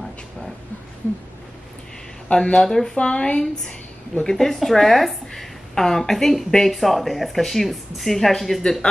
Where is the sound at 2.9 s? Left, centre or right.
Left.